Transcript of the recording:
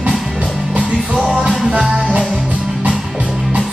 Before the night.